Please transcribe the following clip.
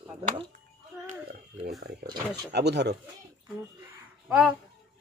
দাঁড়াও, পানি খাও। আবু ধরো। ও।